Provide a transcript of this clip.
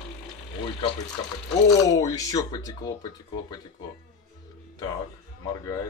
Ой, капает, капает. О, еще потекло, потекло, потекло. Так, моргает.